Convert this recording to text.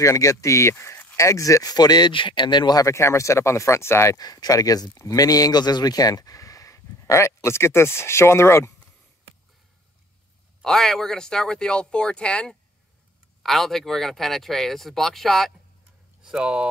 We're gonna get the exit footage, and then we'll have a camera set up on the front side. Try to get as many angles as we can. All right, let's get this show on the road. All right, we're gonna start with the old 410. I don't think we're gonna penetrate. This is buckshot, so.